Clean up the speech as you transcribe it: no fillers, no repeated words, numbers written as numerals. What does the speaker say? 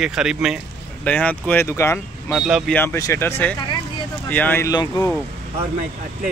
के करीब में दाएं हाथ को है दुकान, मतलब यहाँ पे शटर्स है, यहाँ इन लोगों को। और मैं।